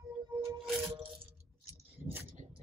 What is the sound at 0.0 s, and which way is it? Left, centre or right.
Music, centre.